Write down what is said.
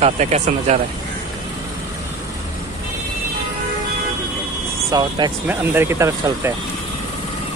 आते हैं कैसा नज़ारा है। साउथ एक्स में अंदर की तरफ चलते हैं।